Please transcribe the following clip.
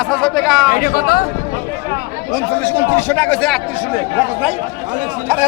টাকা। কত? 39, 2900 টাকা হয়েছে, 3800 টাকা নাই।